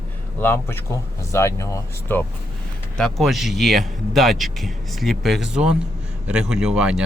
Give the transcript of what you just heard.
лампочку заднього стопу. Також є датчики сліпих зон, регулювання.